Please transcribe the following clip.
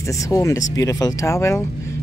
This home, this beautiful towel.